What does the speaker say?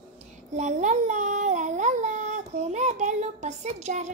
La la la la la la, com'è bello passeggiare.